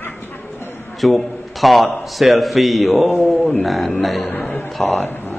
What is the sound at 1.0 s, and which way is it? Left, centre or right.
A man's voice, centre.